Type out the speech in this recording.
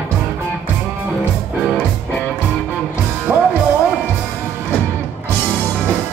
Party on!